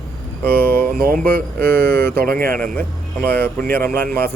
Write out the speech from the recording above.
നോമ്പ് തുടങ്ങുകയാണെന്ന് നമ്മൾ പുണ്യ റംസാൻ മാസ.